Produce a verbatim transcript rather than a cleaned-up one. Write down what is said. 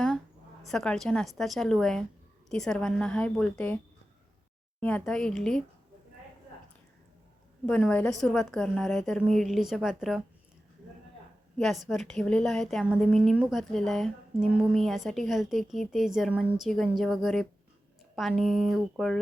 सकाळचा नाश्ता चालू आहे. ती सर्वांना हाय बोलते. मी आता इडली बनवायला सुरुवात करणार आहे. तर मी इडलीचं पात्र गॅसवर ठेवलेलं आहे. त्यामध्ये मी निंबू घातलेला आहे. निंबू मी यासाठी घालते की ते जर्मनची गंज वगैरे पाणी उकळ.